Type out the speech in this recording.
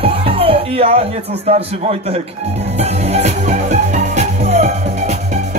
I ja, nieco starszy Wojtek.